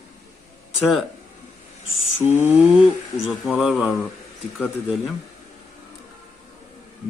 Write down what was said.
Te, su uzatmalar var. Dikkat edelim.